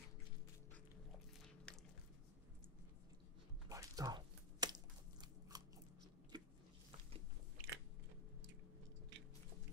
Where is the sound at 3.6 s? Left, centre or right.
Centre.